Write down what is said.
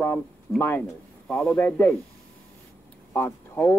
From minors. Follow that date. October.